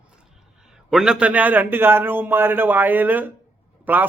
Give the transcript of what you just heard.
ഉടനെ തന്നെ ആ രണ്ട് കാരണവന്മാരുടെ വായിൽ.